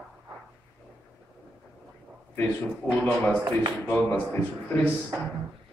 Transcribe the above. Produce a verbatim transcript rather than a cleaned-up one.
T sub uno más T sub dos más T sub tres.